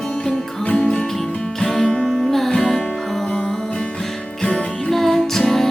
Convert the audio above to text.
เป็นคนเข้มแข็งมากพอ เคยแน่ใจ